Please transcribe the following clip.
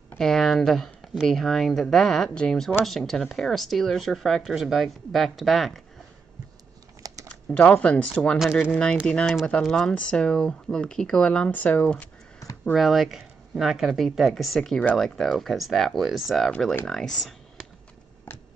And behind that, James Washington, a pair of Steelers refractors back to back. Dolphins to 199 with Alonso, little Kiko Alonso relic. Not going to beat that Gesicki relic, though, because that was really nice.